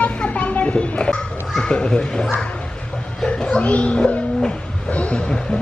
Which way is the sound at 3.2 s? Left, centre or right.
Left.